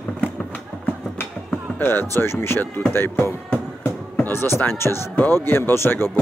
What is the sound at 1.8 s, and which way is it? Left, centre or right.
Speech, left.